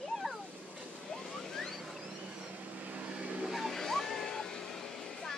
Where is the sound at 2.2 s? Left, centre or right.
Right.